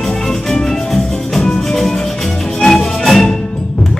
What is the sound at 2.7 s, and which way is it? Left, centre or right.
Music, centre.